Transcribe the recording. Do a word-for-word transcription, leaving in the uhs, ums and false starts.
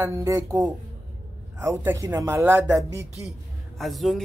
Ndeko autaki na malade, abiki, azongi.